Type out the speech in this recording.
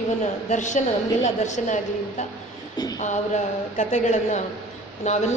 ಜೀವನ ದರ್ಶನ ನಮಗೆಲ್ಲ ದರ್ಶನ ಆಗಲಿ ಅಂತ ಅವರ ಕತೆಗಳನ್ನು ನಾವೆಲ್ಲ.